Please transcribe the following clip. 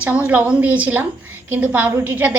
চামচ লবণ দিয়েছিলাম, কিন্তু পাউরুটিটা।